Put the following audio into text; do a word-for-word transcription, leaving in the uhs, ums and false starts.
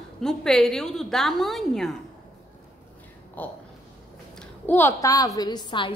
No período da manhã. Ó. O Otávio, ele sai.